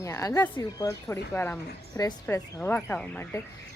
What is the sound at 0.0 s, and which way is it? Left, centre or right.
Speech, centre.